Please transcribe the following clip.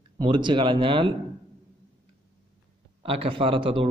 മുറിച്ച് കളഞ്ഞാൽ ആ കഫാറത്ത്.